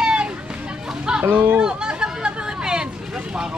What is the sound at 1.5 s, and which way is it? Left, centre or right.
Chatter, right.